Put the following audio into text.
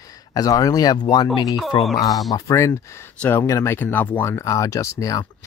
As I only have one mini from my friend, so I'm going to make another one just now.